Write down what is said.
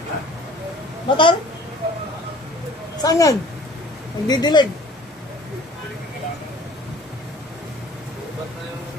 Motor? Saan yan? Nagdidilig.